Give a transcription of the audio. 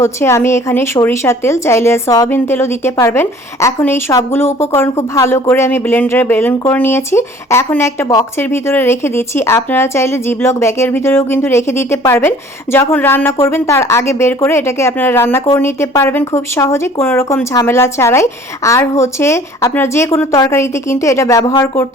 হচ্ছে আমি এখানে সরিষার তেল, চাইলে সয়াবিন তেলও দিতে পারবেন। এখন এই সবগুলো উপকরণ খুব ভালো করে আমি ব্লেন্ডারে ব্লেন্ড করে নিয়েছি। এখন একটা বক্সের ভিতরে রেখে দিচ্ছি। আপনারা চাইলে জিপলক ব্যাগের ভিতরেও কিন্তু রেখে দিতে পারবেন। যখন রান্না করবেন তার আগে বের করে এটাকে আপনারা রান্না করে নিতে পারবেন খুব সহজে, কোনো রকম ঝামেলা ছাড়াই। আর হচ্ছে আপনারা যে কোনো তরকারিতে কিন্তু এটা ব্যবহার করতে